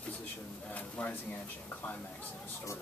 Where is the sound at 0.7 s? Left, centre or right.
Left.